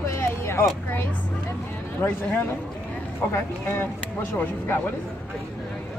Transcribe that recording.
Oh. Grace and Hannah. Grace and Hannah? Okay. And what's yours? You forgot. What is it?